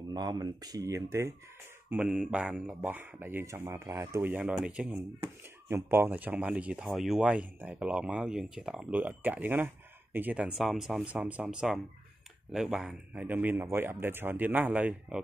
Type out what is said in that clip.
បំណងមិនព្យាយាមទេមិនបានរបស់ដែលយើងចង់បានប្រើតួយ៉ាងដល់នេះចឹងខ្ញុំប៉ងតែចង់បាន digital យូរហើយតែកន្លងមកយើងចេះតែអត់លុយអត់កាក់ចឹងណាយើងចេះតែសំសំសំសំសំឥឡូវបានហើយដល់មានអ្វី update ច្រើនទៀតណាឥឡូវ។